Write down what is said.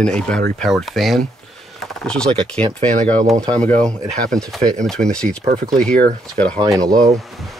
A battery powered fan. This was like a camp fan I got a long time ago. It happened to fit in between the seats perfectly here. It's got a high and a low.